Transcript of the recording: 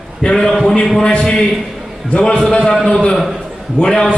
त्यावेळेला कोणी कोणाशी जवळ सुद्धा जात नव्हतं. गोळ्या.